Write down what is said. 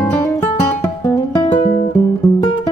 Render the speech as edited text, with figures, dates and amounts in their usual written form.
(no speech)